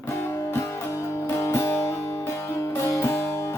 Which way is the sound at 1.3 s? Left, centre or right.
Left.